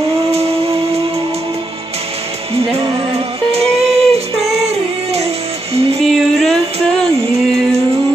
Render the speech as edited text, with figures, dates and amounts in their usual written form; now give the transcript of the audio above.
Nothing's better than beautiful you.